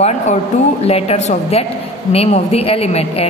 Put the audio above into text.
One or two letters of that name of the element.